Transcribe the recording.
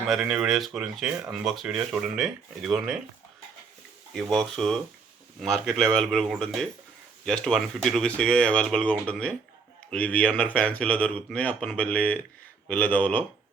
మరిన్ని వీడియోస్ గురించి unbox video చూడండి. ఇదిగోండి, ఈ బాక్స్ మార్కెట్లో అవైలబుల్గా ఉంటుంది. జస్ట్ 150 రూపీస్కే అవైలబుల్గా ఉంటుంది. ఇది విఎన్ఆర్ ఫ్యాన్సీలో దొరుకుతుంది, అప్పనపల్లి వెళ్ళేదోవలో.